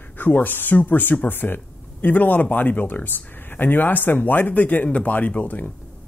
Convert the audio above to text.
Who are super, super fit, even a lot of bodybuilders, and you ask them, why did they get into bodybuilding?